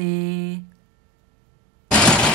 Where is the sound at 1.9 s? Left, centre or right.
Left.